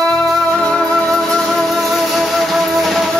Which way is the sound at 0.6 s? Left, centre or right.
Centre.